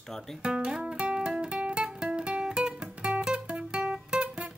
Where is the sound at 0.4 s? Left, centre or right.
Centre.